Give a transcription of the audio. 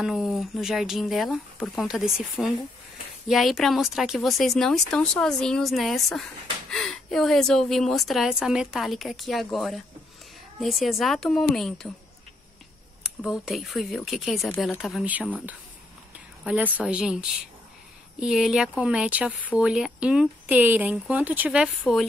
No jardim dela, por conta desse fungo. E aí, pra mostrar que vocês não estão sozinhos nessa, eu resolvi mostrar essa metálica aqui agora, nesse exato momento. Voltei, fui ver o que que a Isabela tava me chamando. Olha só, gente. E ele acomete a folha inteira. Enquanto tiver folha,